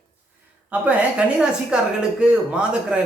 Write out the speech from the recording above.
அப்போ கன்னிராசிக்காரர்களுக்கு மாத கிரக